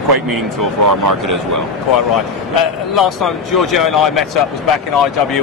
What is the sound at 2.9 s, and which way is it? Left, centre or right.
Speech, centre.